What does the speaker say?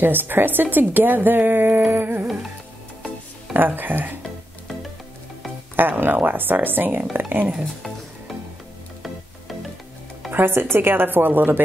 Just press it together. Okay. I don't know why I started singing, but anywho. Press it together for a little bit.